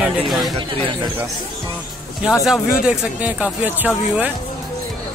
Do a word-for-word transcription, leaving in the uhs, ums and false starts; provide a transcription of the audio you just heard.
Three hundred का। हाँ, यहाँ से आप व्यू देख सकते हैं, काफ़ी अच्छा व्यू है।